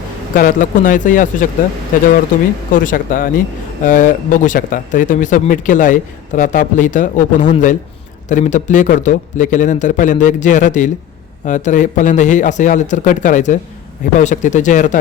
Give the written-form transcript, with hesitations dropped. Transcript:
घरातला कुणाचंही असू शकतं, त्याच्यावर तुम्ही करू शकता आणि बघू शकता. तर इथं मी सबमिट केलं आहे, तर आता आपलं इथं ओपन होऊन जाईल. तर मी इथं प्ले करतो. प्ले केल्यानंतर पहिल्यांदा एक जाहिरात येईल. तर हे पहिल्यांदा हे असं आलं तर कट करायचं. हे पाहू शकते, इथं जाहिरात.